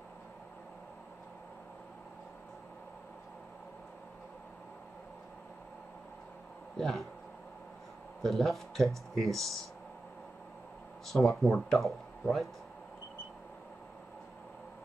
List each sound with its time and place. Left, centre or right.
6.8 s speech: centre
8.2 s speech: centre
11.1 s speech: centre